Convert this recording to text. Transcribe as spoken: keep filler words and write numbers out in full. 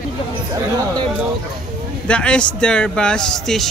Water boat. The is their bus station.